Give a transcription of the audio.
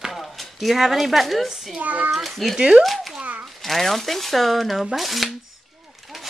Do you have any buttons? Let's see what this is. You do? Yeah. I don't think so. No buttons.